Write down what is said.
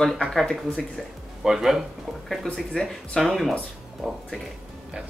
A carta que você quiser. Pode mesmo? A carta que você quiser, só não me mostra qual que você quer. Essa.